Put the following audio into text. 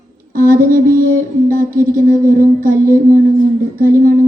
ആദം നബിയെ ഉണ്ടാക്കിയിരിക്കുന്നത് വെറും കളിമണ്ണും കൊണ്ട്.